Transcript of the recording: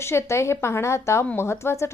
येतंय हे पाहणं आता महत्त्वाचं.